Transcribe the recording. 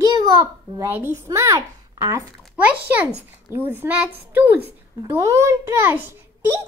Give up. Very smart. Ask questions. Use maths tools. Don't rush. Teach.